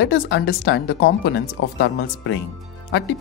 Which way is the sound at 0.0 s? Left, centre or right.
Left.